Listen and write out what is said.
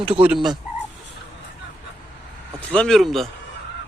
Yumurta koydum ben? Hatırlamıyorum da.